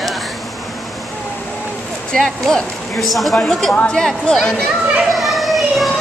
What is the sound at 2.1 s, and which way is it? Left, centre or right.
A woman's voice, centre.